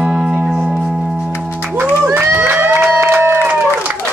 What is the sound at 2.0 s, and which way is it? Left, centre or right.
Crowd, right.